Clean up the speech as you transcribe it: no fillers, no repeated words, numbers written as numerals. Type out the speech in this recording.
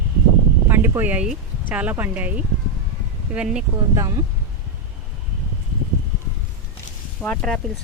పండిపోయాయి, చాలా పండాయి. ఇవన్నీ కోద్దాము. Water apples.